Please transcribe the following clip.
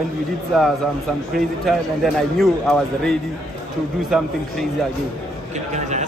We did some crazy time, and then I knew I was ready to do something crazy again. Can I just